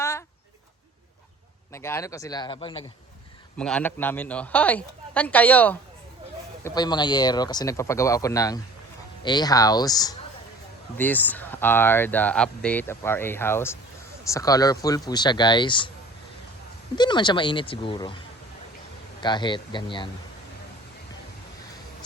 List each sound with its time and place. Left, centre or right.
1.7 s speech: centre
3.6 s speech: centre
16.9 s speech: centre
19.2 s speech: centre